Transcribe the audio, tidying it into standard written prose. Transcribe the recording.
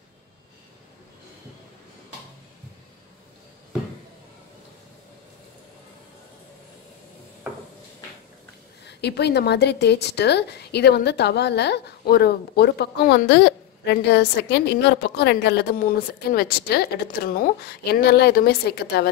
இப்போ இந்த மாதிரி தேய்ச்சிட்டு இதை வந்து தவால ஒரு பக்கம் வந்து 2 செகண்ட், இன்னொரு பக்கம் 2 அல்லது 3 செகண்ட் வச்சுட்டு எடுத்துடணும். எண்ணெய்லாம் எதுவுமே சேர்க்க தேவை.